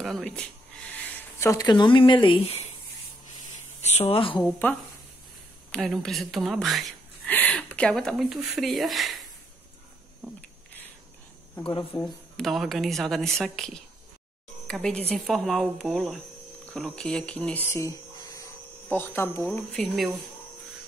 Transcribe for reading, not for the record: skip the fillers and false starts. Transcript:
À noite. Sorte que eu não me melei. Só a roupa. Aí não preciso tomar banho, porque a água tá muito fria. Agora eu vou dar uma organizada nisso aqui. Acabei de desenformar o bolo. Coloquei aqui nesse porta-bolo. Fiz meu